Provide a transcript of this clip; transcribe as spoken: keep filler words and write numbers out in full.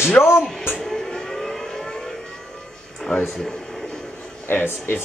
Jump! Es, es ist.